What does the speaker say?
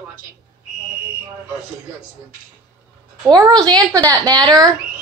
Or Roseanne for that matter.